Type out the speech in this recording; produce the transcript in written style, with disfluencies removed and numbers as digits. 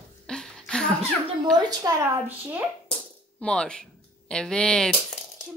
Tamam, şimdi moru çıkar abişi. Mor. Evet.